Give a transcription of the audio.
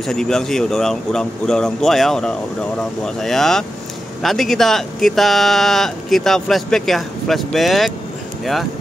Bisa dibilang sih udah orang tua ya, udah orang tua saya. Nanti kita flashback ya, flashback ya.